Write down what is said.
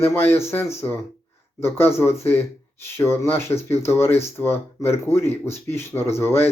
Немає сенсу доказувати, що наше співтовариство «Меркурій» успішно розвивається.